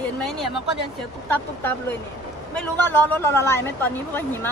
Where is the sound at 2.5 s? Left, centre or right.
Centre.